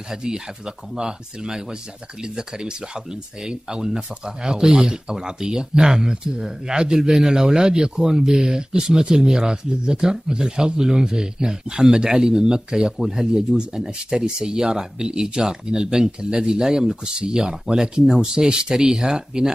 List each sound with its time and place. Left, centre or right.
0.1 s speech: centre